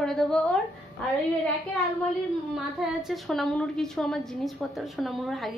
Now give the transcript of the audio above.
করে দেবো ওর। আর ওই র্যাকের আলমারির মাথায় আছে সোনামুনুর কিছু আমার জিনিসপত্র, সোনামুনুর হাগি।